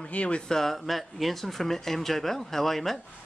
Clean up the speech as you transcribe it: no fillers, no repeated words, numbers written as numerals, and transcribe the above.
I'm here with Matt Jensen from MJ Bale. How are you, Matt?